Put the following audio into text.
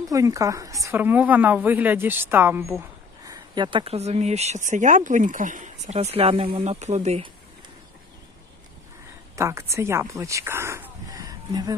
Яблунька сформована у вигляді штамбу. Я так розумію, що це яблунька. Зараз глянемо на плоди. Так, це яблучка.